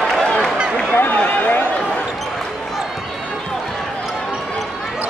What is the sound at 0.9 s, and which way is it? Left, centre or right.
Run, left.